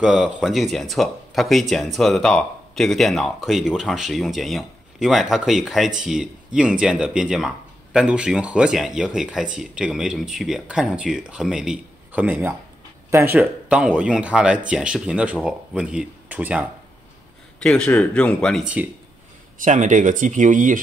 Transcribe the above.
个环境检测，它可以检测得到这个电脑可以流畅使用剪映。另外，它可以开启硬件的编解码，单独使用核显也可以开启，这个没什么区别，看上去很美丽，很美妙。但是当我用它来剪视频的时候，问题出现了。这个是任务管理器，下面这个 GPU 1。